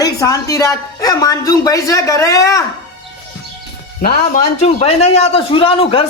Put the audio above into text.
શાંતિ રાખ. એ માનસુંગ ભાઈ છે ઘરે? ના, માનચું ભાઈ નહીં, આ તો સુરાનું ઘર.